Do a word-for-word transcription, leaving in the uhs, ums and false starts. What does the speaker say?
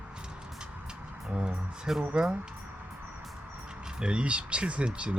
어, 세로가 예, 이십칠 센티미터.